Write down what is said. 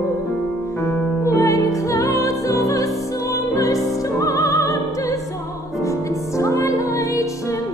When clouds of a summer storm dissolve and starlight.